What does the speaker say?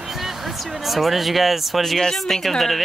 So what did you guys think of the